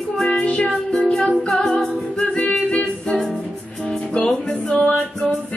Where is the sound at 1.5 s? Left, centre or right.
Centre.